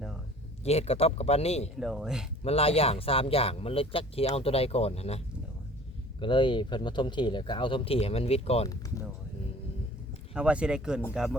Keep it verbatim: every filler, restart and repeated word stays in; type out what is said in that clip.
โดย สิเฮ็ดกระต๊อบกับปานนี้ โดย มันหลายอย่างสามอย่างมันเลยจักสิเอาตัวใดก่อนหั้นนะ โดย ก็เลยเพิ่นมาถมที่แล้วก็เอาถมที่ให้มันวิทย์ก่อน โดย อืม ถ้าว่าสิได้เกินก็